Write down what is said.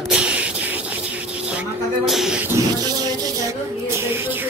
গেল, গিয়ে দেখলো যে।